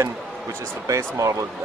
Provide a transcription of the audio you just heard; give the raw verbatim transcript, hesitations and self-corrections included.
Which is the base model.